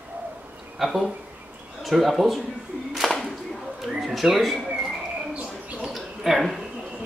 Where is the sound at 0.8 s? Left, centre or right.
Centre.